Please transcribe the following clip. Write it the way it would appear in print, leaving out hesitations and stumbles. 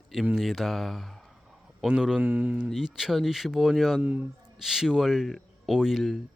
입니다. 오늘은 2025년 10월 5일.